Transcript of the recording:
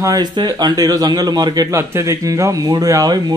ఇస్తే అంటే ఈరోజు అంగళ్ళ మార్కెట్లో అత్యధికంగా 350,